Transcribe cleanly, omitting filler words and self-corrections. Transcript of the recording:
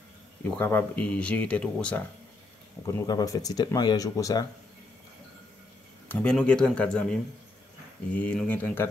E ou kapab jere tèt ou konsa. Ou konprann, ou kapab fè ti tèt maryaj ou konsa. Ebyen nou gen 34 zanmi m. E nou gen 34.